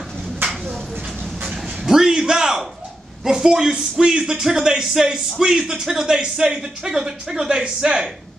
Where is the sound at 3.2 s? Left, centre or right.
Centre.